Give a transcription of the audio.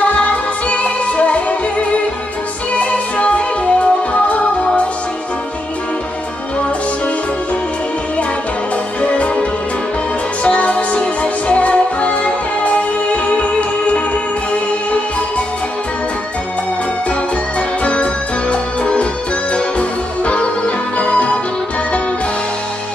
溪水绿，溪水流过我心底，我心底呀有个你，朝夕来相偎依。